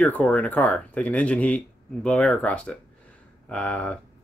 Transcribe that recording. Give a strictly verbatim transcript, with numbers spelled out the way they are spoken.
Core in a car. Take an engine heat and blow air across it. Uh,